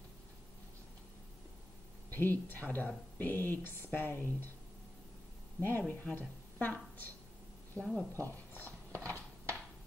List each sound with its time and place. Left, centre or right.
2.0 s speech: left
5.6 s a woman's voice: left
7.8 s speech: centre
8.3 s a sound: left